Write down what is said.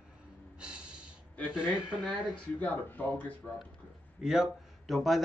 If it ain't Fanatics, you got a bogus replica. Yep. Don't buy